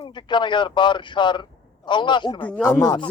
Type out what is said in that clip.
Dükkana gelir bağırır çağırır. Allah aşkına. O gün yalnız Ama bizi.